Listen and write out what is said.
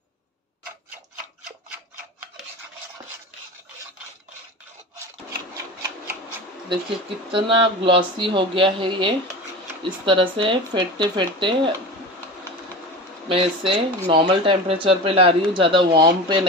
देखिए कितना ग्लॉसी हो गया है ये। इस तरह से फेंटते फेंटते मैं इसे नॉर्मल टेम्परेचर पे ला रही हूँ, ज़्यादा वार्म पे।